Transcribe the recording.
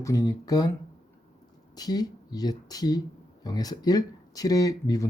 분이니까 t, e의 t 0에서 1, t를 미분.